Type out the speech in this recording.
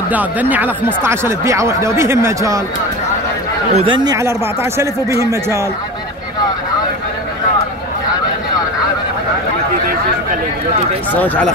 ذني على 15,000 بيعه واحدة وبيهم مجال، وذني على 14,000 وبيهم مجال. زوج على.